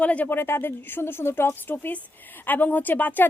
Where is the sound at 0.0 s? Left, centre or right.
Left.